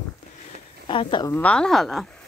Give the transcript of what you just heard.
At Valhalla.